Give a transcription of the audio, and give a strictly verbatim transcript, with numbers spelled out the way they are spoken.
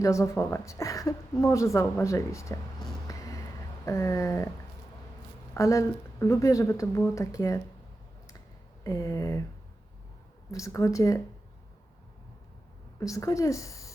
Filozofować. Może zauważyliście. E, ale lubię, żeby to było takie e, w zgodzie, w zgodzie z.